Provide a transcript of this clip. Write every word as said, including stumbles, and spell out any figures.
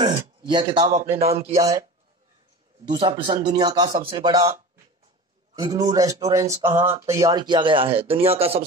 यह किताब अपने नाम किया है। दूसरा प्रश्न, दुनिया का सबसे बड़ा इग्लू रेस्टोरेंट कहाँ तैयार किया गया है? दुनिया का सबसे।